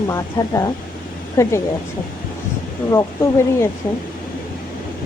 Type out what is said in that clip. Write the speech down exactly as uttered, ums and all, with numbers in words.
মাথাটা ফেটে গেছে, রক্ত বেরিয়েছে।